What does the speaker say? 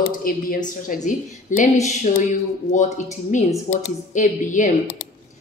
ABM strategy, let me show you what it means. What is ABM?